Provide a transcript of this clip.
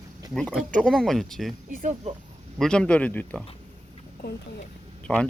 조그만 건 있지. 있었어. 물잠자리도 있다. 권통에. 저 안.